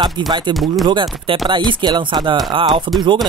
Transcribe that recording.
Sabe que vai ter bug no jogo, até pra isso que é lançada a alfa do jogo, né?